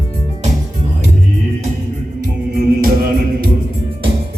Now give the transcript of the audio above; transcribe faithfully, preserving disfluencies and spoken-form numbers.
나이를 먹는다는 것.